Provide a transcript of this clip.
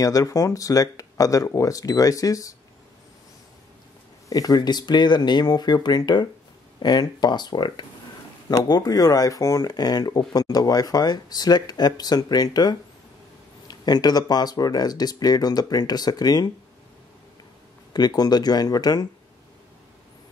Other phone, select other OS devices. It will display the name of your printer and password. Now go to your iPhone and open the Wi-Fi. Select Epson printer. Enter the password as displayed on the printer screen. Click on the join button.